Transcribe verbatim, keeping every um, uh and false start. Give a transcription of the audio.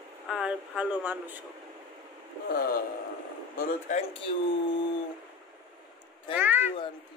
আর ভালো মানুষ হও। বলো thank you, thank you aunty.